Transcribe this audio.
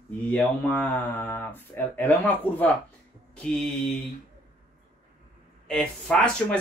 E ela é uma curva que é fácil, mas